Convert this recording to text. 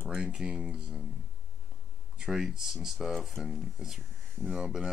Rankings and traits and stuff, and it's, you know, I've been